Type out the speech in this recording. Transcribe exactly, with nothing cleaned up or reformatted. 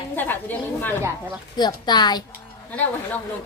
ใส่ผักตัวเดียวเลยมา อยากใช่ปะ เกือบตาย นั่นแหละว่าให้ลองลง